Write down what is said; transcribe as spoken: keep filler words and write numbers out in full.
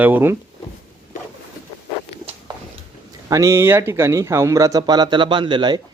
वरून. आणि या ठिकाणी हा उंबराचा पाला त्याला बांधलेला आहे.